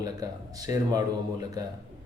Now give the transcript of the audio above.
ಮೂಲಕ, ಶೇರ್ ಮಾಡುವ ಮೂಲಕ.